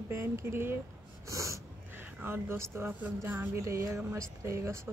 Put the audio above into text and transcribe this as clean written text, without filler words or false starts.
बहन के लिए। और दोस्तों आप लोग जहाँ भी रहिएगा मस्त रहिएगा।